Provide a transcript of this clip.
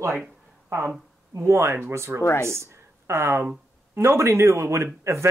1 was released. Right. Nobody knew it would eventually.